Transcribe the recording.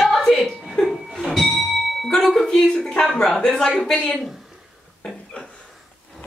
Started! I've got all confused with the camera. There's like a billion.